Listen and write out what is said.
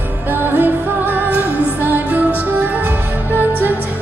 ต่อให้ฟ้าสาดดวงฉันรักจะ